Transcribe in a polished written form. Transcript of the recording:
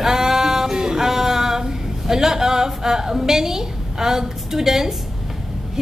A lot of many students.